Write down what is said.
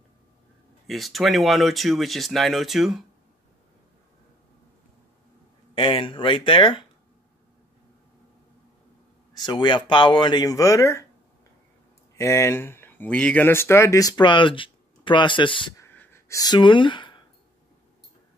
It's 2102, which is 902. And right there. So we have power on the inverter. And we're gonna start this process soon.